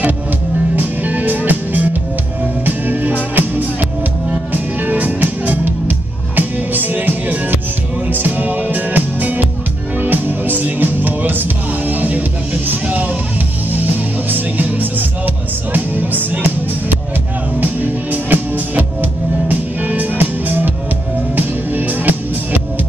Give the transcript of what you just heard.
I'm singing for show and tell. I'm singing for a spot on your record shelf. I'm singing to sell myself. I'm singing.